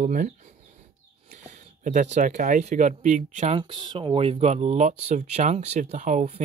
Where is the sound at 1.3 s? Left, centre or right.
Right.